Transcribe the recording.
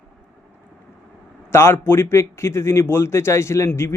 তার পরিপ্রেক্ষিতে তিনি বলতে চাইছিলেন, ডিবি।